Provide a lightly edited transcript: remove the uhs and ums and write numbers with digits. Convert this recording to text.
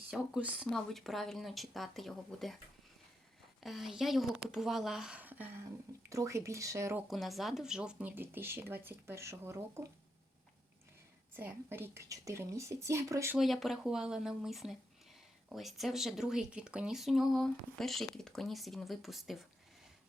Сьокус, мабуть, правильно читати його буде. Я його купувала трохи більше року назад, в жовтні 2021 року. Це рік 4 місяці пройшло, я порахувала навмисне. Ось це вже другий квітконіс у нього. Перший квітконіс він випустив.